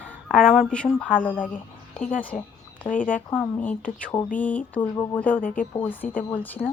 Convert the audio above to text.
আর আমার ভীষণ ভালো লাগে, ঠিক আছে। তো এই দেখো আমি একটু ছবি তুলবো বলে ওদেরকে পোজ দিতে বলছিলাম।